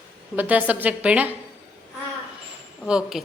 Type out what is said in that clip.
બધા સબ્જેક્ટ ભણ્યા? હા. ઓકે.